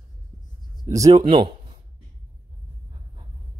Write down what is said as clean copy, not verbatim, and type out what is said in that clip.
0, non.